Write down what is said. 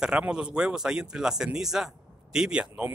Enterramos los huevos ahí entre la ceniza tibia, no.